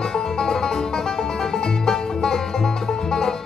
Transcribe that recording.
(no speech)